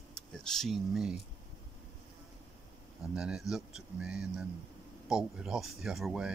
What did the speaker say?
It seen me, and then it looked at me and then bolted off the other way.